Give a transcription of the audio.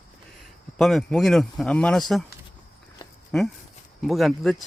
밤에 모기는 안 많았어? 응? 모기 안 뜯었지?